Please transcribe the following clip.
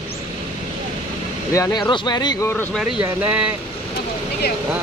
Liyane rosemary, go rosemary ya enek. Iki ya.